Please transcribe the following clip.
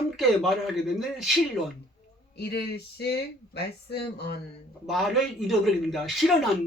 함께 말을 하게 되면 실언. 이를 실 말씀언. 말을 잃어버리게 됩니다. 실언한.